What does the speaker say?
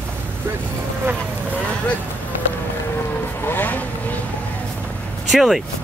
Chili.